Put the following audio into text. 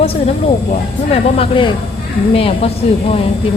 บ่ซื้อนำลูกบ่ คือแม่บ่มักเลข แม่บ่ซื้อเพราะหยังติ